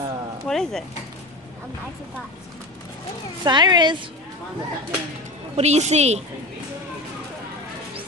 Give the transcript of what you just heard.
What is it? I forgot. Cyrus, what do you see?